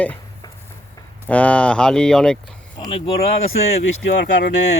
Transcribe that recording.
হালি অনেক অনেক বড় হয়ে গেছে বৃষ্টি হওয়ার কারণে।